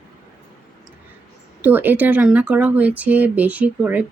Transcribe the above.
তো এটা রান্না করা হয়েছে বেশি করে।